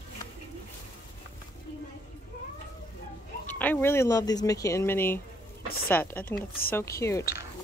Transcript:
I really love these Mickey and Minnie set. I think that's so cute.